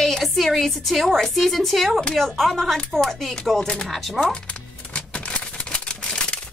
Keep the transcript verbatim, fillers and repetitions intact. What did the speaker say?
A series two or a season two. We are on the hunt for the Golden Hatchimal.